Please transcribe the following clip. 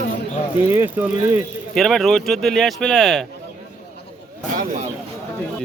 30, 40। কে ভাই রোজ টোজ দিয়ে আসবে?